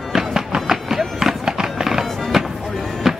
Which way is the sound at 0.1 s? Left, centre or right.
Centre.